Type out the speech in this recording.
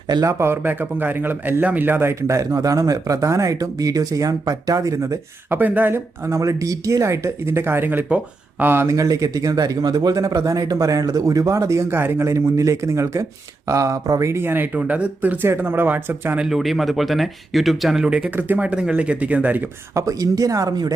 എല്ലാ പവർ ബാക്കപ്പും കാര്യങ്ങളും എല്ലാം ഇല്ലാതായിട്ടുണ്ടായിരുന്നു. അതാണ് പ്രധാനമായിട്ടും വീഡിയോ ചെയ്യാൻ പറ്റാതിരുന്നത്. അപ്പോൾ എന്തായാലും നമ്മൾ ഡീറ്റെയിൽ ആയിട്ട് ഇതിന്റെ കാര്യങ്ങളിപ്പോൾ നിങ്ങളിലേക്ക് എത്തിക്കുന്നതായിരിക്കും. അതുപോലെ തന്നെ പ്രധാനമായിട്ടും പറയാനുള്ളത്, ഒരുപാടധികം കാര്യങ്ങൾ ഇനി മുന്നിലേക്ക് നിങ്ങൾക്ക് പ്രൊവൈഡ് ചെയ്യാനായിട്ടുണ്ട്. അത് തീർച്ചയായിട്ടും നമ്മുടെ വാട്സപ്പ് ചാനലിലൂടെയും അതുപോലെ തന്നെ യൂട്യൂബ് ചാനലിലൂടെയൊക്കെ കൃത്യമായിട്ട് നിങ്ങളിലേക്ക് എത്തിക്കുന്നതായിരിക്കും. അപ്പോൾ ഇന്ത്യൻ ആർമിയുടെ